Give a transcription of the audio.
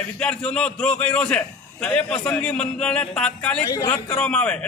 વિદ્યાર્થીઓનો દ્રોહ કર્યો છે, તો એ પસંદગી મંડળને તાત્કાલિક રદ કરવામાં આવે.